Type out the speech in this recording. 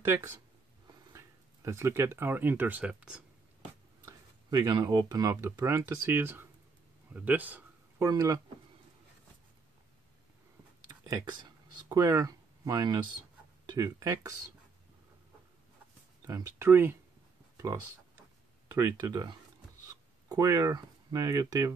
X. Let's look at our intercepts. We're going to open up the parentheses with this formula. X square minus 2x times 3 plus 3 to the square negative.